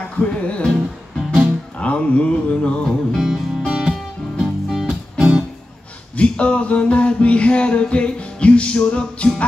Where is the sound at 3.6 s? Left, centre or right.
Centre.